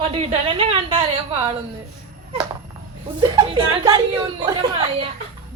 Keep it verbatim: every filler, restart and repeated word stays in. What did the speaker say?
ഇടലെന്നെ കണ്ടറിയാ പാളൊന്ന്. ഇതാണെങ്കിൽ ഒന്നിന്റെ മായ.